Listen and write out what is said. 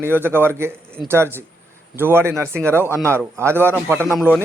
నియోజకవర్గ ఇన్ఛార్జి జువ్వాడి నరసింహారావు అన్నారు. ఆదివారం పట్టణంలోని